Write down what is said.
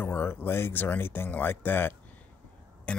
or legs or anything like that. And